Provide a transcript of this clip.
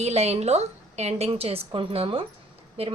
ఈ లైన్లో ఎండింగ్ చేసుకుంటున్నాము. మీరు.